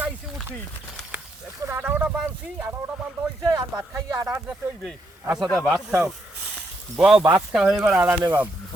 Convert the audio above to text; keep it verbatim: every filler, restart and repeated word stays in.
আইছি উঠছি, এখন আডা ওটা বানছি, আডা ওটা বান্ধ হইছে, আর ভাত খাই আডা যেতে হইবে। আচ্ছা তা ভাত খাও, বউ ভাত খাও, এবার আড়া নেবা।